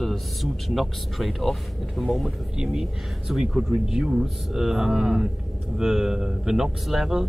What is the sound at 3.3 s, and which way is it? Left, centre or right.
Speech, centre.